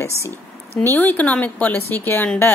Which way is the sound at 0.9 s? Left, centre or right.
Left.